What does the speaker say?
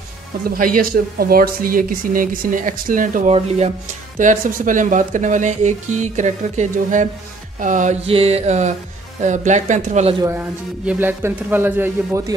मतलब highest awards लिए किसी ने, किसी ने एक्सलेंट अवार्ड लिया। तो यार सबसे पहले हम बात करने वाले हैं एक ही करेक्टर के जो है ये ब्लैक पैंथर वाला जो है, हाँ जी ये ब्लैक पैंथर वाला जो है ये बहुत ही।